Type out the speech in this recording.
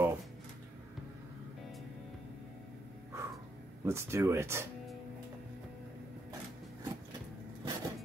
Let's do it.